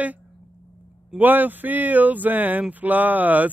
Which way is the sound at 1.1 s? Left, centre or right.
Right.